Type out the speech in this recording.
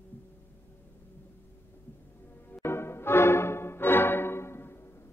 (no speech)